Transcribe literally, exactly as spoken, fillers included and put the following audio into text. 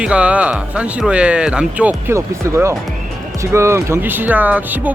여기가 산시로의 남쪽 티켓 오피스고요. 지금 경기 시작 십오.